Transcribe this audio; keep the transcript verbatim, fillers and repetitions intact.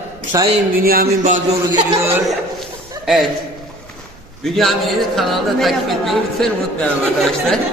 Sayın Bünyamin Balcıoğlu geliyor. Evet. Bünyamin'i kanalda takip etmeyi lütfen unutmayalım arkadaşlar.